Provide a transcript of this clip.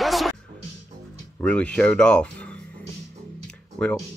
Really showed off. Well,